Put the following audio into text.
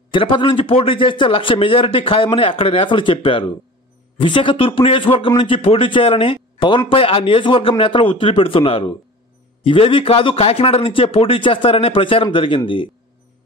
తిరుపతి నుంచి పోటీ చేస్తే 1,00,000 మెజారిటీ ఖాయమని అక్కడి నేతలు చెప్పారు. విశాఖ తూర్పు నియోజకవర్గం నుంచి పోటీ చేయాలని పవన్ పై ఆ నియోజకవర్గం నేతలు ఒత్తిడి పెడుతున్నారు. ఇవేవీ కాదు, కాకినాడ నుంచే పోటీ చేస్తారనే ప్రచారం జరిగింది.